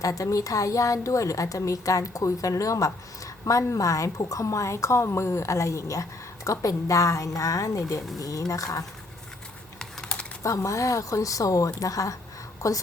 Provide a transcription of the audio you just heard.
อาจจะมีทายาทด้วย หรืออาจจะมีการคุยกันเรื่องแบบมั่นหมายผูกข้อไม้ข้อมืออะไรอย่างเงี้ย ก็เป็นได้นะในเดือนนี้นะคะ ต่อมาคนโสดนะคะ คน